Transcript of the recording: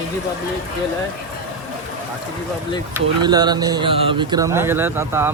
Public गेलंय, बाकीची public four wheeler आणि विक्रमने गेलेत. आता.